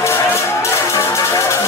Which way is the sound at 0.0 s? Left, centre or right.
Left.